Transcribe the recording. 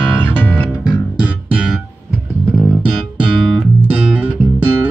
(no speech)